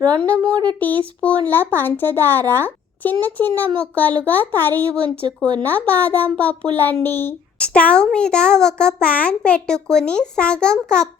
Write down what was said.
2-3 tea స్పూన్ల పంచదార, చిన్న చిన్న ముక్కలుగా తరిగి ఉంచుకున్న బాదం పప్పులండి. స్టవ్ మీద ఒక ప్యాన్ పెట్టుకుని సగం కప్పు.